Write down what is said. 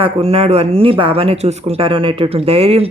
నాకున్నాడు, అన్నీ బాబానే చూసుకుంటారు అనేటటువంటి ధైర్యం.